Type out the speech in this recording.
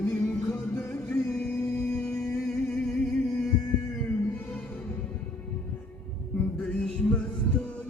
Benim kaderim değişmez.